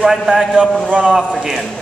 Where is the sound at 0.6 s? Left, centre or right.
Right.